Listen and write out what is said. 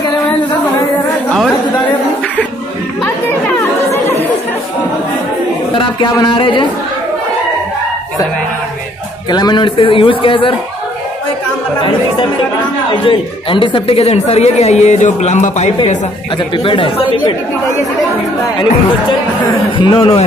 और सर आप क्या बना रहे हैं? कैलामाइन इसका यूज क्या है sir? Antiseptic agent. Sir ये क्या है, ये जो लंबा पाइप है ऐसा? अच्छा पिपेट है। No no.